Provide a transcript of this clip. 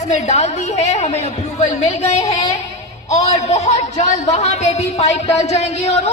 में डाल दी है, हमें अप्रूवल मिल गए हैं और बहुत जल्द वहां पे भी पाइप डल जाएंगे और।